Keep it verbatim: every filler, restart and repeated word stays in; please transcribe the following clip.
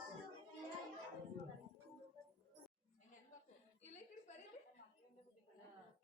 ಇಲ್ಲ, ಈ ಕಡೆ ಬರೀರಿ.